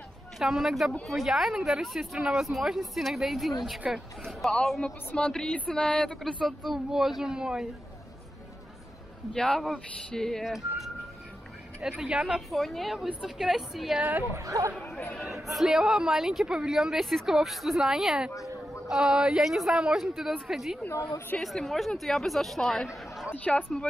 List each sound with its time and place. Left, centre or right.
0.4 s speech: centre
9.3 s speech: centre
11.8 s speech: centre
12.4 s speech: centre
14.3 s speech: right
14.9 s speech: left
15.1 s speech: centre
23.3 s speech: left